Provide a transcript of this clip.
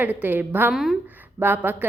కడితే భం, బా పక్కన.